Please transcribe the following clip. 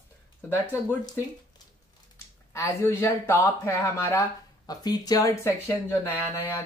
So that's a good thing. As usual top है हमारा featured section, जो नया नया।